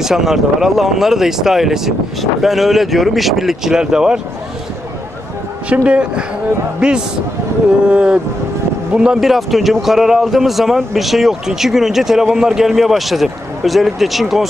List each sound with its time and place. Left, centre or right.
0.0 s speech: centre
5.7 s speech: centre
7.9 s speech: centre